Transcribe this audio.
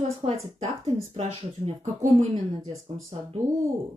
Вас хватит так-то не спрашивать у меня, в каком именно детском саду.